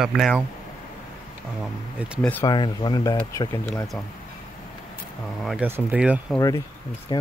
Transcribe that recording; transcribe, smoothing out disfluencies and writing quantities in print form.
Up now. It's misfiring, it's running bad, check engine lights on. I got some data already.